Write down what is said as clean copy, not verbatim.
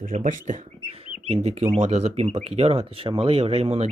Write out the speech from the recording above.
Вже бачите, індиків мода за пімпаки дергати, ще малий, я вже йому.